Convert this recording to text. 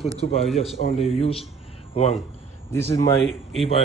Put two, but I just only use one. This is my e-bike.